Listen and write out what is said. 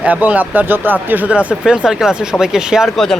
এবং আপনার যত আত্মীয় স্বজন আছে, ফ্রেন্ড সার্কেল আছে, সবাইকে শেয়ার করে দেন।